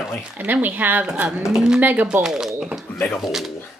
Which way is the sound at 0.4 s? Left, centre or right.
Right.